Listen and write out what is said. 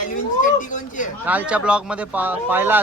कालच्या ब्लॉग मध्ये पाहिला.